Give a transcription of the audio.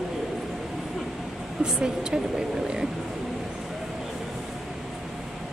Say he tried to wave earlier.